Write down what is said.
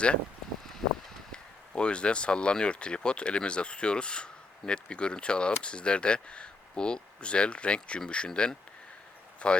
O yüzden sallanıyor tripod. Elimizle tutuyoruz. Net bir görüntü alalım. Sizler de bu güzel renk cümbüşünden.